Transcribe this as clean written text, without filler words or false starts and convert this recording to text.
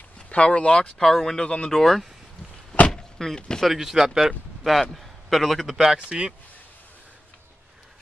Power locks, power windows on the door. Let me try to get you that better look at the back seat.